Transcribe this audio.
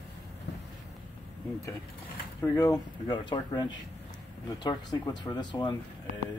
Okay, here we go. We got our torque wrench. The torque sequence for this one